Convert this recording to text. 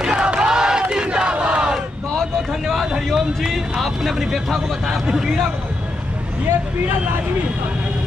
बहुत बहुत धन्यवाद हरिओम जी, आपने अपनी व्यथा को बताया, अपनी पीड़ा को बताया। ये पीड़ा लाजमी है।